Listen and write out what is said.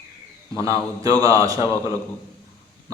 మన ఉద్యోగ ఆశావహులకు.